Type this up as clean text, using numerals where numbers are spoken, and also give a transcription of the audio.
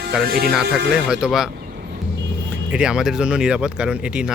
কারণ এটি না থাকলে হয়তোবা এটি আমাদের জন্য নিরাপদ, কারণ এটি না।